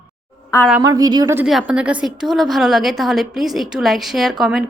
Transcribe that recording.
আর আমার ভিডিওটা যদি আপনাদের কাছে একটু হলেও ভালো লাগে তাহলে প্লিজ একটু like, share, comment.